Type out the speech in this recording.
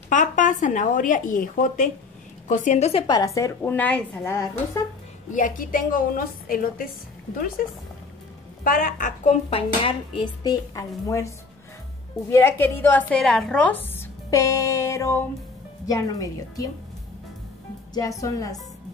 Papa, zanahoria y ejote cociéndose para hacer una ensalada rusa. Y aquí tengo unos elotes dulces para acompañar este almuerzo. Hubiera querido hacer arroz, pero ya no me dio tiempo. Ya son las